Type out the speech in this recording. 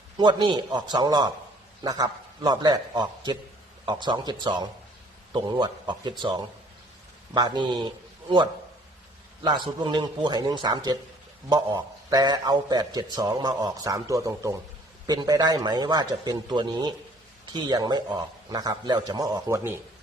งวดนี้ออกสองรอบนะครับ รอบแรกออก7ออก272ตรงงวดออก72บาทนี้งวด ล่าสุดวงหนึ่งปูไห่137บ่ออก แต่เอา872มาออก3ตัวตรงๆ เป็นไปได้ไหมว่าจะเป็นตัวนี้ที่ยังไม่ออกนะครับ แล้วจะมาออกงวดนี้